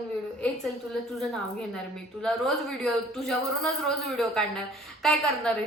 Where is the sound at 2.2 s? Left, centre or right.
Centre.